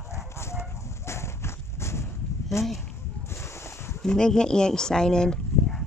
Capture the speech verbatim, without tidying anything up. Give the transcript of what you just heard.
Hey. They get you excited.